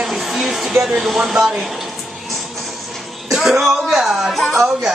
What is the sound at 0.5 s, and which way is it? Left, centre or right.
Speech, centre.